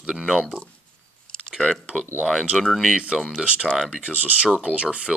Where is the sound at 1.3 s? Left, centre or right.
Centre.